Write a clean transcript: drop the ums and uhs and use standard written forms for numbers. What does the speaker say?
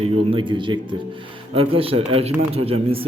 Yoluna girecektir. Arkadaşlar, Ercüment Hocam.